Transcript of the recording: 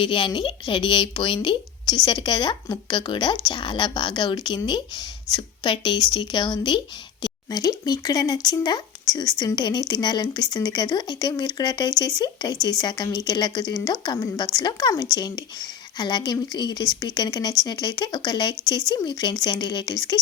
Biryani ready అయిపోయింది. చూసారు కదా, ముక్క కూడా చాలా బాగా ఉడికింది, సూపర్ టేస్టీగా ఉంది. మరి మీకు కూడా నచ్చిందా? చూస్తుంటేనే తినాలనిపిస్తుంది కదా. అయితే మీరు కూడా ట్రై చేశాక మీకు ఎలా కుదిరిందో కామెంట్ బాక్స్లో కామెంట్ చేయండి. అలాగే మీకు ఈ రెసిపీ కనుక నచ్చినట్లయితే ఒక లైక్ చేసి మీ ఫ్రెండ్స్ అండ్ రిలేటివ్స్కి.